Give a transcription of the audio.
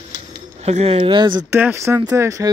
Okay, there's a death center. If